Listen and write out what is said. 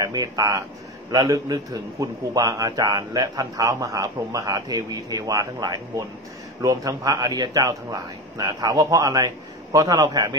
เมตตาระลึกนึกถึงคุณครูบาอาจารย์ และท่านท้าวมหาพรหมมหาเทวีเทวาทั้งหลายข้างบน รวมทั้งพระอริยเจ้าทั้งหลายนะถามว่าเพราะอะไร เพราะถ้าเราแผ่เม